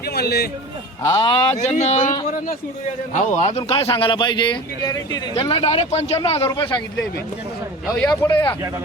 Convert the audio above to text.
हा, त्यांना हो, अजून काय सांगायला पाहिजे? त्यांना डायरेक्ट 95,000 रुपये सांगितले मी. हो, या पुढे या.